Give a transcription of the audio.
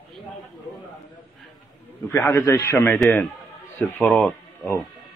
وفي حاجة زي الشمعدان، السلفرات اهو.